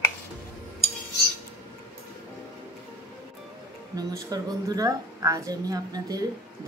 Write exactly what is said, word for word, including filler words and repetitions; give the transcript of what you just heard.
নমস্কার বন্ধুরা, আজ আমি আপনাদের।